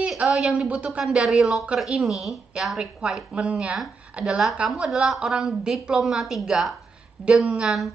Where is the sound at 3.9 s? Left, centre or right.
Right.